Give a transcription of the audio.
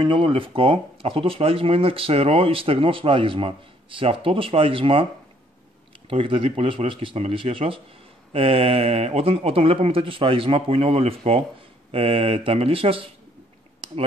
Είναι όλο λευκό. Αυτό το σφράγισμα είναι ξερό ή στεγνό σφράγισμα. Σε αυτό το σφράγισμα, το έχετε δει πολλές φορές και στα μελίσσια σας, όταν βλέπουμε τέτοιο σφράγισμα που είναι όλο λευκό, τα μελίσσια.